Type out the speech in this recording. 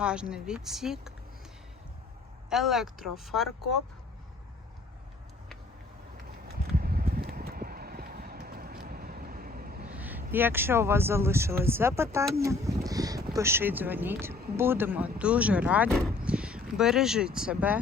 Багажний відсік, електрофаркоп. Якщо у вас залишились запитання, пишіть, дзвоніть. Будемо дуже раді. Бережіть себе.